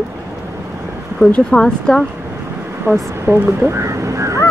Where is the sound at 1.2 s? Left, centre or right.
Centre.